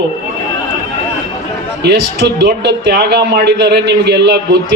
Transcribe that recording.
ಎಷ್ಟು ದೊಡ್ಡ ತ್ಯಾಗ ಮಾಡಿದರೆ ನಿಮಗೆಲ್ಲ.